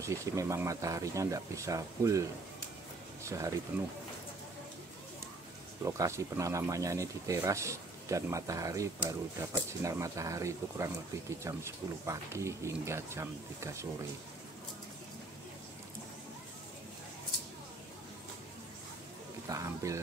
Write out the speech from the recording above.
Posisi memang mataharinya tidak bisa full sehari penuh. Lokasi penanamannya ini di teras dan matahari baru dapat sinar matahari itu kurang lebih di jam 10 pagi hingga jam 3 sore. Kita ambil.